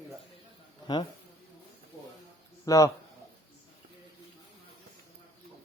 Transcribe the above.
ฮะ เหรอ